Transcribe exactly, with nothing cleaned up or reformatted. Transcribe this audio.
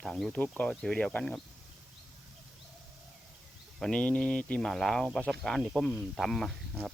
ทาง YouTube ก็ชื่อเดียวกันครับ วันนี้นี่ที่มาเล่าประสบการณ์ที่ผมทำมานะครับ